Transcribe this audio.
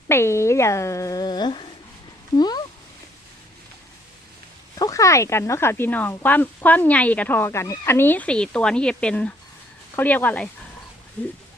เป๋เหรอ หืม เขาข่ายกันเนาะค่ะพี่น้อง ความใหญ่กับทอกัน อันนี้สี่ตัวนี่จะเป็น เขาเรียกว่าอะไร